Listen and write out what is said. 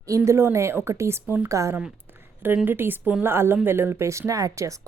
ఇందులోనే 1 tea spoon కారం, 2 tea స్పూన్ల అల్లం వెల్లుల్లి పేస్ట్ని యాడ్ చేసుకో.